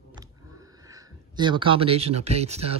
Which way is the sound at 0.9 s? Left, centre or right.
Centre.